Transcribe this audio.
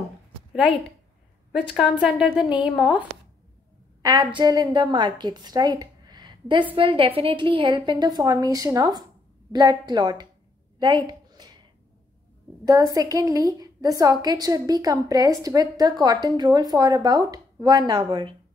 Right, which comes under the name of Abgel in the markets, right? This will definitely help in the formation of blood clot, right? Secondly, the socket should be compressed with the cotton roll for about 1 hour.